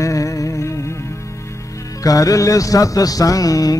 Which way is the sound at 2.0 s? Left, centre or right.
Left.